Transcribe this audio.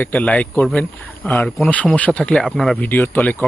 একটা লাইক করবেন, আর কোনো সমস্যা থাকলে আপনারা ভিডিওর তলে।